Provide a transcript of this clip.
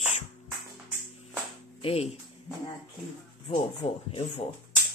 Ei. Aqui. Vou, eu vou.